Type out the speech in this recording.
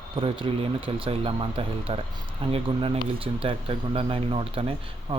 ಪುರೋಹಿತರು ಇಲ್ಲಿ ಏನು ಕೆಲಸ ಇಲ್ಲಮ್ಮ ಅಂತ ಹೇಳ್ತಾರೆ. ಹಾಗೆ ಗುಂಡಣ್ಣಗೆ ಇಲ್ಲಿ ಚಿಂತೆ ಆಗ್ತದೆ. ಗುಂಡಣ್ಣ ಇಲ್ಲಿ ನೋಡ್ತಾನೆ.